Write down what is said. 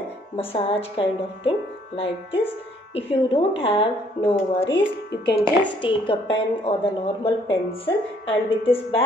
Massage kind of thing like this. If you don't have, no worries, you can just take a pen or the normal pencil and with this back.